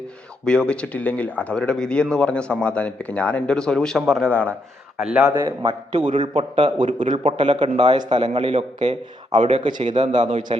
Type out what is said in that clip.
ഉപയോഗിച്ചിട്ടില്ലെങ്കിൽ അതവരുടെ വിധിയെന്ന് പറഞ്ഞ് സമാധാനിപ്പിക്കുക. ഞാൻ എന്റെ ഒരു സൊല്യൂഷൻ പറഞ്ഞതാണ്. അല്ലാതെ മറ്റ് ഉരുൾപൊട്ടലൊക്കെ ഉണ്ടായ സ്ഥലങ്ങളിലൊക്കെ അവിടെയൊക്കെ ചെയ്തതെന്താണെന്ന് വെച്ചാൽ.